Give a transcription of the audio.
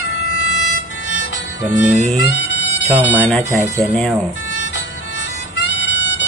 วันนี้ ช่องมานะชัยชาแนล